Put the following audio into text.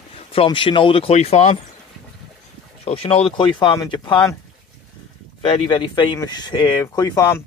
From Shinoda Koi Farm. So Shinoda Koi Farm in Japan, very, very famous koi farm.